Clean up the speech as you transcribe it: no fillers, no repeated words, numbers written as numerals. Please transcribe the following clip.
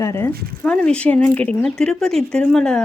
முக்கியமான விஷயம் என்னன்னு கேட்டிங்கன்னா, திருப்பதி திருமலை.